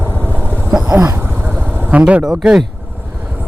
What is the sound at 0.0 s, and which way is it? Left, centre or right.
Vehicle, right.